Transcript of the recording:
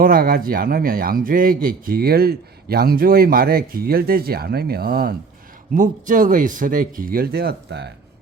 돌아가지 않으면 양주의 말에 귀결되지 않으면 묵적의 설에 귀결되었다.